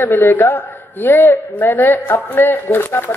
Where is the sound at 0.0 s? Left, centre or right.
Left.